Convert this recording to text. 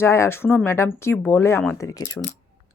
আর শুনো ম্যাডাম কি বলে আমাদেরকে, শুনো।